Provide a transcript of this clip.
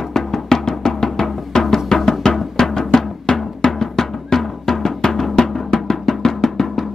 (no speech)